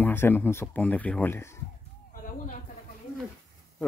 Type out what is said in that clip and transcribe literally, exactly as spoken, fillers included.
Vamos a hacernos un sopón de frijoles.